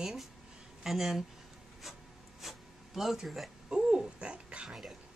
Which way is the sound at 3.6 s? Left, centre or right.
Centre.